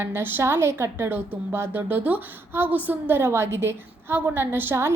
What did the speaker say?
ನನ್ನ ಶಾಲೆ ಕಟ್ಟಡವು ತುಂಬ ದೊಡ್ಡದು ಹಾಗೂ ಸುಂದರವಾಗಿದೆ ಹಾಗೂ ನನ್ನ ಶಾಲೆ.